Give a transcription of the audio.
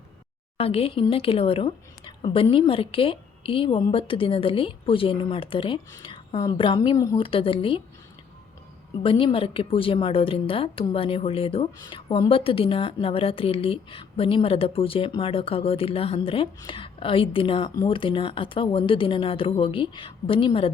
ಹಾಗೆ ಇನ್ನು ಕೆಲವರು ಬನ್ನಿ ಮರಕ್ಕೆ ಈ 9 ದಿನದಲ್ಲಿ ಪೂಜೆಯನ್ನು ಮಾಡ್ತಾರೆ. ಬ್ರಾಹ್ಮಿ ಮುಹೂರ್ತದಲ್ಲಿ ಬನ್ನಿ ಮರಕ್ಕೆ ಪೂಜೆ ಮಾಡೋದ್ರಿಂದ ತುಂಬಾ ಒಳ್ಳೆಯದು. 9 ದಿನ ನವರಾತ್ರಿಯಲ್ಲಿ ಬನ್ನಿ ಮರದ ಪೂಜೆ ಮಾಡೋಕ್ಕಾಗೋದಿಲ್ಲ ಅಂದರೆ 5 ದಿನ, 3 ದಿನ ಅಥವಾ ಒಂದು ದಿನನಾದರೂ ಹೋಗಿ ಬನ್ನಿ ಮರದ.